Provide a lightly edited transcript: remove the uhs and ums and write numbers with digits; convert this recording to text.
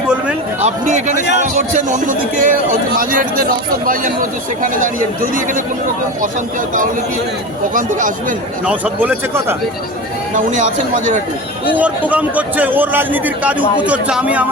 বলবেন? আপনি এখানে সভা করছেন, অন্যদিকে মাঝিরহাটিতে নওশাদ ভাইজান রয়েছে, সেখানে দাঁড়িয়ে যদি এখানে কোনো রকম অশান্তি হয় তাহলে কি ওখান থেকে আসবেন? নওশাদ বলেছে কথা? না, উনি আছেন মাঝিরহাটে। ও ওর প্রোগ্রাম করছে, ওর রাজনীতির কাজ উপচর্চা, আমি আমার।